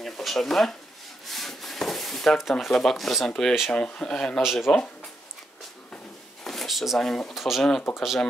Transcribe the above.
Niepotrzebne. I tak ten chlebak prezentuje się na żywo. Jeszcze zanim otworzymy, pokażemy.